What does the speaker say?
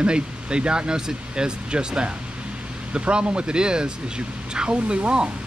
And they diagnose it as just that. The problem with it is you're totally wrong.